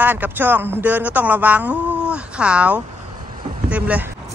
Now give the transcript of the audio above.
านกับช่องเดินก็ต้องระวังโอ้ขาว เต็มเลย